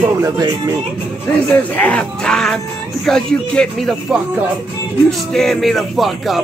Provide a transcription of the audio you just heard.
Motivate me. This is halftime because you get me the fuck up. You stand me the fuck up.